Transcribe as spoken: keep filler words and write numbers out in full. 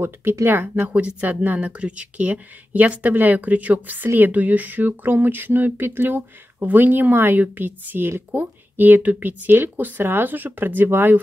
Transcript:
Вот петля находится одна на крючке. Я вставляю крючок в следующую кромочную петлю, вынимаю петельку и эту петельку сразу же продеваю.